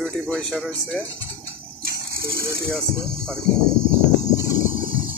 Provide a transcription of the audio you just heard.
Security বইসা রয়েছে, security আছে পার্কিং এ।